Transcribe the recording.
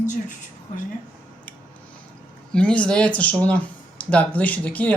Інжир чуть-чуть похоже, ні? Мені здається, що воно, да, ближче до ківі.